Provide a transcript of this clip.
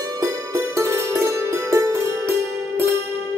(no speech)